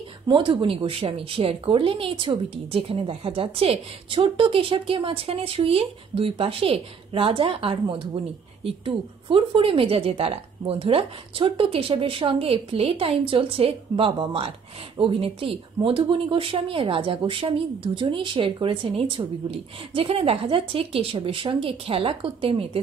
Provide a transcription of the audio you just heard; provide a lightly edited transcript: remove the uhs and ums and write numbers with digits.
Madhubani Goswami share করলেন এই ছবিটি, যেখানে দেখা যাচ্ছে ছোট্ট কেশবকে মাঝখানে শুইয়ে দুই পাশে রাজা আর মধুবনী, একটু ফুরফুরে মেজাজে তারা। বন্ধুরা, ছোট্ট কেশবের সঙ্গে প্লে টাইম চলছে বাবা মার। অভিনেত্রী মধুবনী গোস্বামী আর রাজা গোস্বামী দুজনেই শেয়ার করেছেন এই ছবিগুলি, যেখানে দেখা যাচ্ছে কেশবের সঙ্গে খেলা করতে মেতে।